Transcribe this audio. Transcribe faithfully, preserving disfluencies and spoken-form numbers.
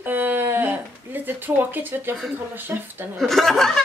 Eh, lite tråkigt för att jag fick hålla käften hela tiden.